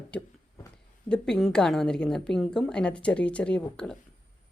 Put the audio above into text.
പറ്റും. ഇത് പിങ്കാണ് വന്നിരിക്കുന്നത്. പിങ്കും അതിനകത്ത് ചെറിയ ചെറിയ പൂക്കൾ.